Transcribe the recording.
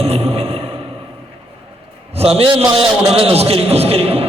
സമയമായ ഉടനെ നിസ്കരിക്കും.